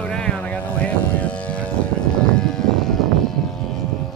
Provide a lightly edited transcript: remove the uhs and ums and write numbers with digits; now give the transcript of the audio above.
Down, I got no headwind.